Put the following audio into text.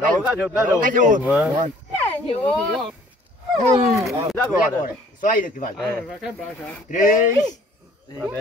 Agora. Só aí que vale. É. Vai quebrar já. 3.